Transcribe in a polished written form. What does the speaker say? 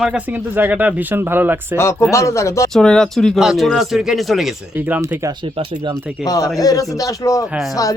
আমার কাছে কিন্তু জায়গাটা ভীষণ ভালো লাগছে। হ্যাঁ, খুব ভালো জায়গা। চোরেরা চুরি করে নিয়ে গেছে। চোরেরা চুরি করে নিয়ে চলে গেছে। এই গ্রাম থেকে আসে, পাশের গ্রাম থেকে তারা কিন্তু আসলো। হ্যাঁ।